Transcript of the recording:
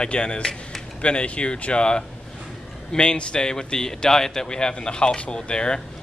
Again, has been a huge mainstay with the diet that we have in the household there.